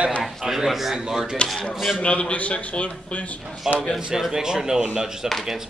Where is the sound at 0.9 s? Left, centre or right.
Centre.